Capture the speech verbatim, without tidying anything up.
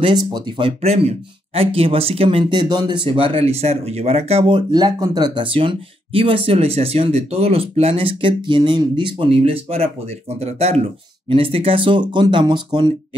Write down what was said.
De Spotify Premium. Aquí es básicamente donde se va a realizar o llevar a cabo la contratación y visualización de todos los planes que tienen disponibles para poder contratarlo. En este caso contamos con